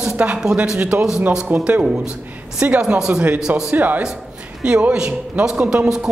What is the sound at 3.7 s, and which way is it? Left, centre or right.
Speech, right.